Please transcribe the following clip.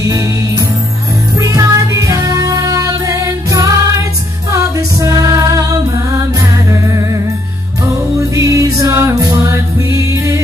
We are the avant-gardes of this alma mater. Oh, these are what we